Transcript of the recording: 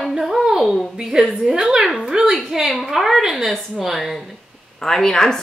No, because Hitler really came hard in this one. I mean, I'm